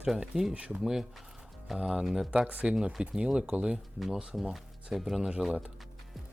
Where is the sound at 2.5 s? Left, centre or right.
Right.